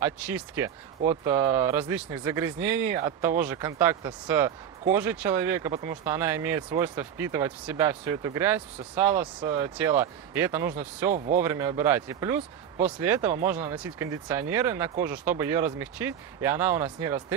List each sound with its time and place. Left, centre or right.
0.0 s speech: centre
2.6 s speech: right
3.1 s speech: centre
11.1 s speech: right
11.3 s speech: centre